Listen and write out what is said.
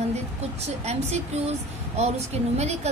संबंधित कुछ MCQs और उसके न्यूमेरिकल।